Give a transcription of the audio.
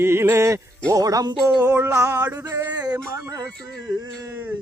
ஓடம் போல் ஆடுதே மனசு.